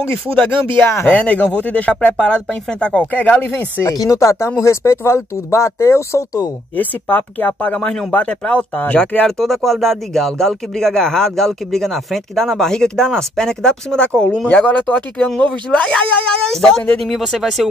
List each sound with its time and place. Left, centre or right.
1.0 s speech: left
3.1 s speech: left
3.8 s speech: left
6.8 s speech: left
9.4 s speech: centre
17.0 s speech: centre